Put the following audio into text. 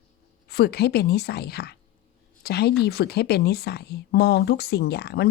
ฝึกให้เป็นนิสัยค่ะ จะให้ดีฝึกให้เป็นนิสัย มองทุกสิ่งอย่างมัน